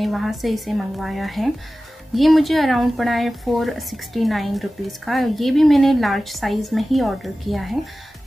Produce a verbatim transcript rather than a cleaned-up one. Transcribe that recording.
वहाँ से इसे मंगवाया है। ये मुझे अराउंड पड़ा है four sixty nine rupees का। ये भी मैंने लार्ज साइज़ में ही ऑर्डर किया है।